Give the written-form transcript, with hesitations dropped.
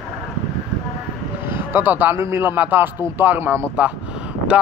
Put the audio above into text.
Katsotaan nyt, milloin mä taas tuun tarmaan, mutta.